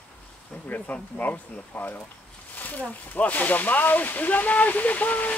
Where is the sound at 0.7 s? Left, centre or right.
Left.